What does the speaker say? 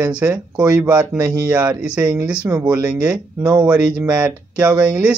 है कोई बात नहीं यार, इसे इंग्लिश में बोलेंगे no worries mat. क्या होगा इंग्लिश?